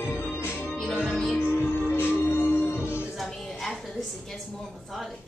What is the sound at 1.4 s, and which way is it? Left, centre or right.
Music, left.